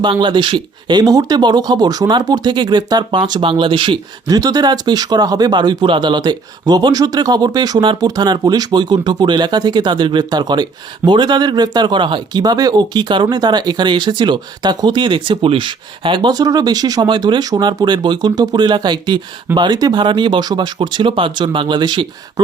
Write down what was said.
বাংলাদেশি। এই মুহূর্তে বড় খবর, সোনারপুর থেকে গ্রেপ্তার 5 বাংলাদেশি। ধৃতদের আজ পেশ করা হবে বারুইপুর আদালতে। গোপন সূত্রে খবর পেয়ে সোনারপুর থানার পুলিশ বৈকুণ্ঠপুর এলাকা থেকে তাদের গ্রেপ্তার করে। ভোরে তাদের গ্রেপ্তার করা হয়। কিভাবে ও কী কারণে তারা এখানে এসেছিল তা খতিয়ে দেখছে পুলিশ। এক বছরেরও বেশি সময় ধরে সোনারপুরের বৈকুণ্ঠপুর এলাকায় একটি বাড়িতে ভাড়া নিয়ে বসবাস করছিল 5 জন বাংলাদেশি।